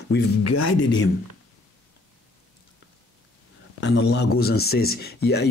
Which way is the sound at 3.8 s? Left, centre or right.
Left.